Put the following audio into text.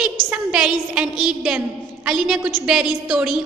Picked some berries and ate them. Ali ने कुछ berries तोड़ी।